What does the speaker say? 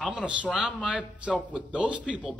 I'm going to surround myself with those people.